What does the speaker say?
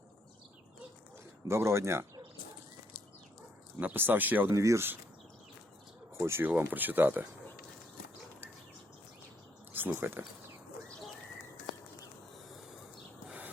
Доброго дня. Написав ще один вірш. Хочу його вам прочитати. Слухайте.